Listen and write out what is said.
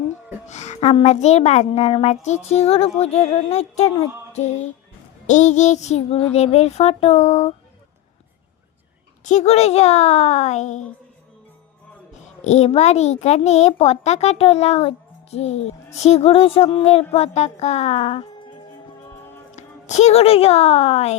আমাদের বান্নার মাঝে শ্রীগুরু পুজোর অনুষ্ঠান হচ্ছে। এই যে শ্রীগুরুদেবের ফটো। শ্রীগুরু জয়। এবার এখানে পতাকা তোলা হচ্ছে, শ্রীগুরু সংঘের পতাকা। শ্রীগুরু জয়।